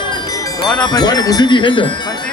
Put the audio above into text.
Freunde, wo sind die Hände?